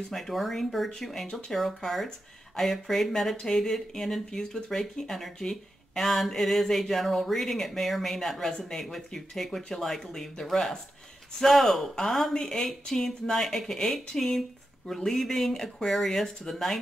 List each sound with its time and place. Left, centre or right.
0.1 s speech: centre
11.9 s speech: centre